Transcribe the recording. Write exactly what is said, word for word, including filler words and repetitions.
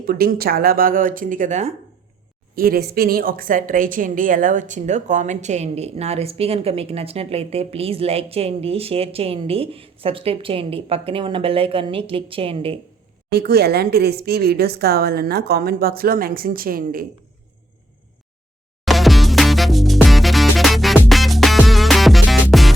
Pudding చాలా బాగా వచ్చింది కదా. ఈ రెసిపీని ఒకసారి ట్రై చేయండి, ఎలా వచ్చిందో కామెంట్ చేయండి. నా రెసిపీ కనుక మీకు నచ్చినట్లయితే ప్లీజ్ లైక్ చేయండి, షేర్ చేయండి, సబ్స్క్రైబ్ చేయండి. పక్కనే ఉన్న బెల్ ఐకాన్ని క్లిక్ చేయండి. మీకు ఎలాంటి రెసిపీ వీడియోస్ కావాలన్నా కామెంట్ బాక్స్లో మెన్షన్ చేయండి.